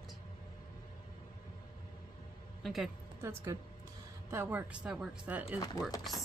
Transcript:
Okay, that's good. That works, that works, that is works.